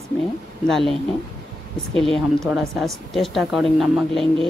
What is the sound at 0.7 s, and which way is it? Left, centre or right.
Speech, centre.